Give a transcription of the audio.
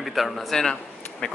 Invitaron a una cena. Me